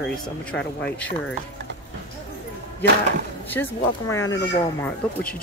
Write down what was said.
So I'm gonna try the white cherry. Y'all, just walk around in the Walmart. Look what you